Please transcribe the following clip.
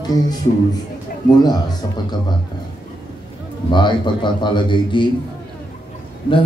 Kay Jesus mula sa pagkabata. Maipagpapalagay din na